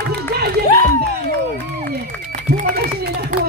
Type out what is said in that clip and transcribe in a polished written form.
Jajamän, där har vi båda tjejerna på.